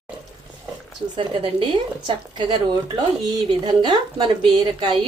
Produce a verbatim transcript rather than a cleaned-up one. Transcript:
చూసారు కదండి, చక్కగా రోట్లో ఈ విధంగా మన బీరకాయ.